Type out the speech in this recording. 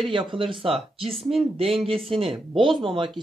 Yapılırsa cismin dengesini bozmamak